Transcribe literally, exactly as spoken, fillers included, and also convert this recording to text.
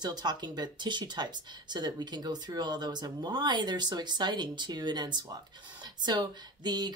Still talking about tissue types so that we can go through all of those and why they're so exciting to an N S W O C. So the